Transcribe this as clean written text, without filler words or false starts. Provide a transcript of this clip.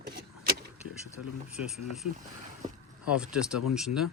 Gevşetelim, güzel süzülsün. Hafif vites de bunun içinde.